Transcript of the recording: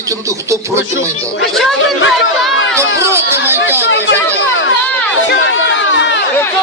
Руку, хто проти Майдану? Хто проти Майдану?